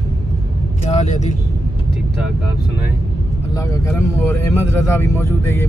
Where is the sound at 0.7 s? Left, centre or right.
Centre.